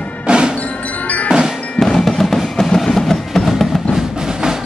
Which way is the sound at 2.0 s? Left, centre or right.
Centre.